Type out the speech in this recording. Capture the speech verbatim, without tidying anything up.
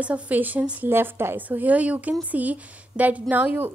Of patient's left eye. So here you can see that now you